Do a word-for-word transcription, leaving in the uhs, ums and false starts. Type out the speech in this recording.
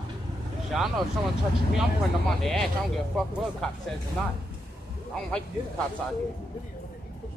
Shit, I know if someone touches me, I'm putting them on their ass. I don't give a fuck what a cop says or not. I don't like these cops out here.